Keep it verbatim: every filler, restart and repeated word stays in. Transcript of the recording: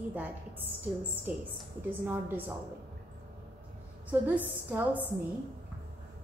That it still stays, it is not dissolving. So this tells me